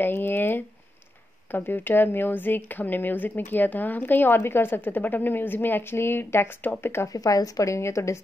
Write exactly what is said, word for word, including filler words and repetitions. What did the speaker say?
जाइए computer, music, हमने music में किया था, हम कहीं और भी कर सकते थे बट हमने म्यूज़िक में एक्चुअली डेस्कटॉप पे काफ़ी फाइल्स पड़ी हुई हैं तो।